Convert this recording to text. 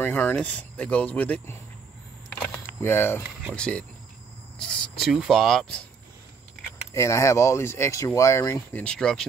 Harness that goes with it. We have, like I said, two fobs, and I have all these extra wiring, the instructions.